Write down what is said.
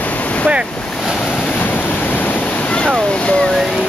Where? Oh boy.